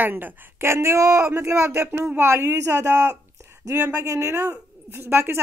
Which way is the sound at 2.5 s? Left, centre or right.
Right.